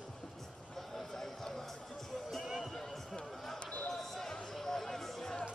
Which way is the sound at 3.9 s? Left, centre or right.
Centre.